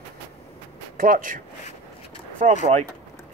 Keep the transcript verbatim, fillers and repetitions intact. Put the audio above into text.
Clutch, front brake.